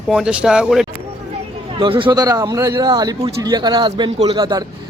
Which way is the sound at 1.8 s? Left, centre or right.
Right.